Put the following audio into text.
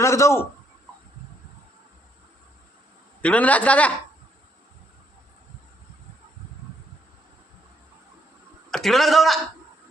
नका जाऊ तिकडे, नाही जायचं दादा, तिकडे नका जाऊ ना.